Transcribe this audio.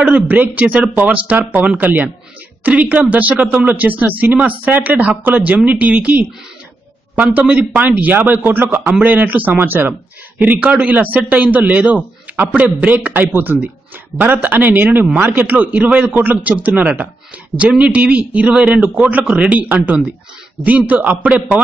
రికార్డుని break చేశాడు power star Pawan Kalyan. Trivikram దర్శకత్వంలో చేస్తున్న సినిమా శాటిలైట్ హక్కుల జెమినీ టీవీకి 19.50 కోట్లకు అమ్ముడైనట్లు సమాచారం. ఈ రికార్డు ఇలా సెట్ అయిందో లేదో అప్పుడే బ్రేక్ అయిపోతుంది. భరత్ అనే నేనుని మార్కెట్లో 25 కోట్లకు చెబుతున్నారట. జెమినీ టీవీ 22 కోట్లకు రెడీ అంటుంది. దీంతో అప్పుడే పవన్